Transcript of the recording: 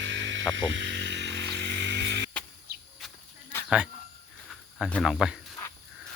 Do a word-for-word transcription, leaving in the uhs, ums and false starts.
ครับผม ไป ไปพี่น้องไป